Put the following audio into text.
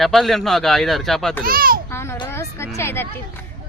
చపాతీలు తింటున్నావు 5-6 చపాతీలు. అవును, రోజుకొచ్చి 5-6.